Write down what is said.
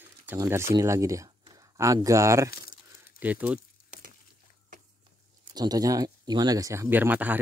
Jangan dari sini lagi dia. Agar dia itu contohnya gimana guys ya, biar matahari.